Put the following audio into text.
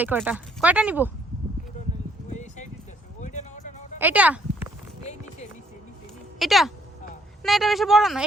কয়টা কয়টা নিব? এটা এটা না, এটা বেশি বড় না।